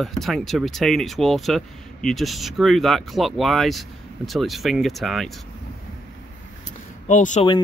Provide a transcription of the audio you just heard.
Tank to retain its water, you just screw that clockwise until it's finger tight. Also in